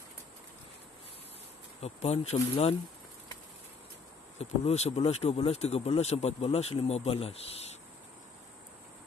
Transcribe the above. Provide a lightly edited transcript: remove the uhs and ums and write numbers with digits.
8, 9, 10, 11, 12, 13, 14, 15.